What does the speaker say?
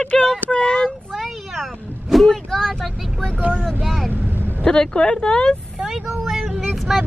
Girlfriends. Aquarium. Oh my gosh, I think we're going again. ¿Te recuerdas? Can we go when it's my